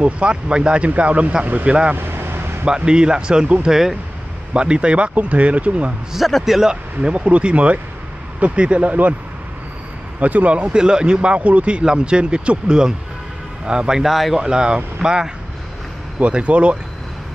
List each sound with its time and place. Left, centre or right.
0.0 s speech: right
1.7 s speech: right
2.0 s vehicle: right
2.6 s speech: centre
4.6 s speech: right
6.1 s a man's voice: centre
6.7 s speech: right
10.2 s speech: right
10.7 s speech: centre
14.4 s speech: centre
16.2 s speech: right